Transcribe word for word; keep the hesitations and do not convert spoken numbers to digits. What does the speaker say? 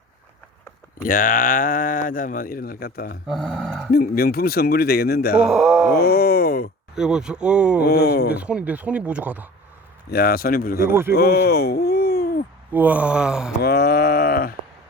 야, 잠깐만 일어날 것 같다. 명, 명품 선물이 되겠는데. 오. 이거 보십시오. 오, 오. 내, 내 손이 내 손이 부족하다. 야, 손이 부족하다. 이거 보세요, 이거 오, 오. 우와. 와.